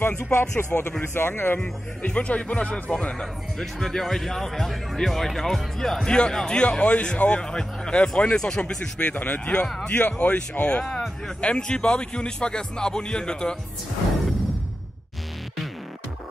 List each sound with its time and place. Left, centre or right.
0.0 s speech: left
1.6 s speech: left
3.5 s speech: centre
6.0 s speech: centre
9.1 s speech: left
9.8 s speech: left